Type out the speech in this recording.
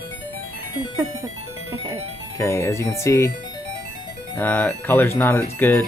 Okay, as you can see, color's not as good.